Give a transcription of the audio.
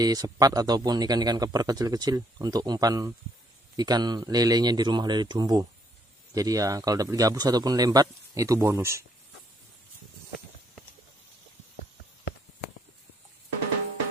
Sepat ataupun ikan-ikan keper kecil-kecil untuk umpan ikan lelenya di rumah lele dumbo. Jadi ya kalau dapat gabus ataupun lembat itu bonus.